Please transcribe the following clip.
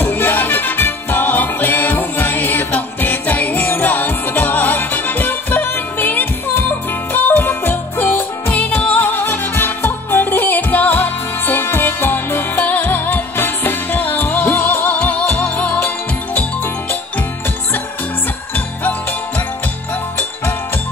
บอกแล้วไงต้องเทใจให้ราษฎรลูกบ้านมีทองเขามาปลุกพึ่งไปนอนต้องรีบนอนเสียงไปก่อนลูกบ้านสนอง